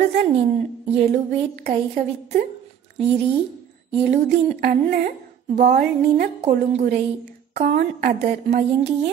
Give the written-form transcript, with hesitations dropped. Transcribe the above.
நின் எழுவேற் கைகவித்து இரீ எழுதின் அன்ன வாள்நிணக் கொழுங்குறை காண்அதர் மயங்கிய.